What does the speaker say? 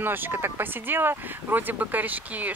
Немножечко так посидела, вроде бы корешки.